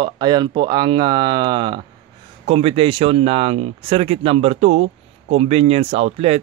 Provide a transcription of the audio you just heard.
Ayan po ang computation ng circuit number 2, convenience outlet.